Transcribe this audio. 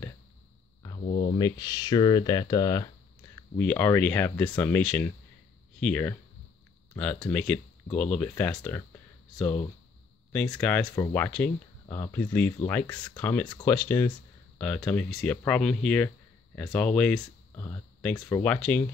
I will make sure that we already have this summation here to make it go a little bit faster. So thanks guys for watching. Please leave likes, comments, questions. Tell me if you see a problem here. As always, thanks for watching.